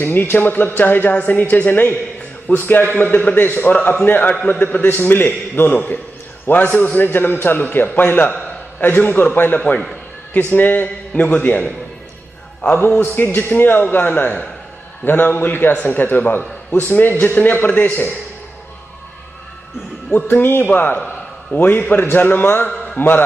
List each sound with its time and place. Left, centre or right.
0.0 s a man's voice: left
20.1 s a man's voice: left